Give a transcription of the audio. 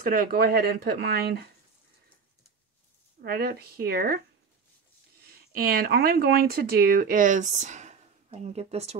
Going to go ahead and put mine right up here. And all I'm going to do is, if I can get this to